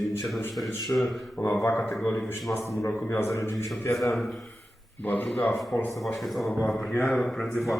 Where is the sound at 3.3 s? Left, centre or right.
Left.